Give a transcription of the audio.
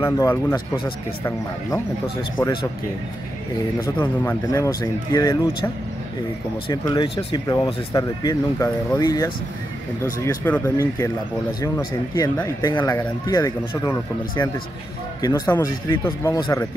Hablando algunas cosas que están mal, ¿no? Entonces, por eso que nosotros nos mantenemos en pie de lucha, como siempre lo he dicho, siempre vamos a estar de pie, nunca de rodillas. Entonces yo espero también que la población nos entienda y tengan la garantía de que nosotros los comerciantes que no estamos inscritos vamos a retirar.